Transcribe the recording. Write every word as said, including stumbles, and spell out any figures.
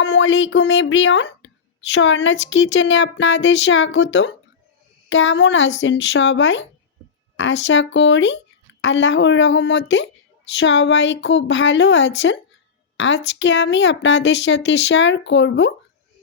আসসালামু আলাইকুম এভরিওয়ান, স্বর্ণাজ কিচেনে আপনাদের স্বাগতম। কেমন আছেন সবাই? আশা করি আল্লাহর রহমতে সবাই খুব ভালো আছেন। আজকে আমি আপনাদের সাথে শেয়ার করব।